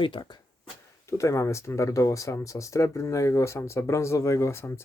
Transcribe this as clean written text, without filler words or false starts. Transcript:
No i tak, tutaj mamy standardowo samca srebrnego, samca brązowego, samca.